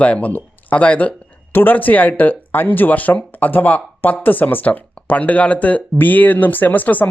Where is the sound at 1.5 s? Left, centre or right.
Left.